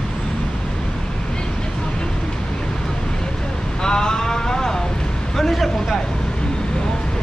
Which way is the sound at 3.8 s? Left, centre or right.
Left.